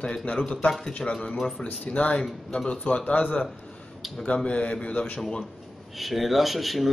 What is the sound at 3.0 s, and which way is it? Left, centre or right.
Speech, left.